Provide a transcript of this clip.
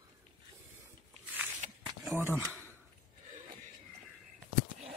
Вот он.